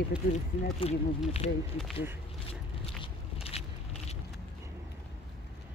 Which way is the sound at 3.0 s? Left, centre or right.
Left.